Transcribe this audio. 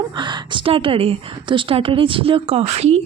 স্টার্টারে। তো স্টার্টারে ছিল কফি।